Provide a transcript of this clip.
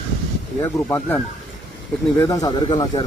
ह्या ग्रुपांतल्यान एक निवेदन सादर केलां.